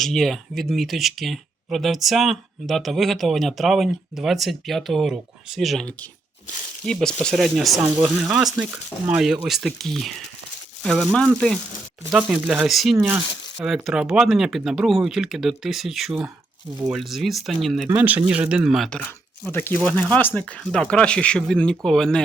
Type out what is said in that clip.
Є відміточки продавця, дата виготовлення травень 25-го року. Свіженький. І безпосередньо сам вогнегасник має ось такі елементи, придатний для гасіння електрообладнання під напругою тільки до 1000 вольт, з відстані не менше ніж 1 метр. Отакий вогнегасник. Да, краще, щоб він ніколи не